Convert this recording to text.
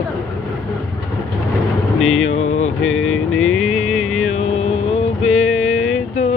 নিও হে নিও। বেদনা।